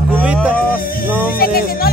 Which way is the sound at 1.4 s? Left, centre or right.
Left.